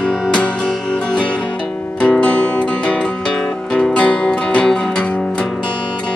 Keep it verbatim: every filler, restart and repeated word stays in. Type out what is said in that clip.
(no speech)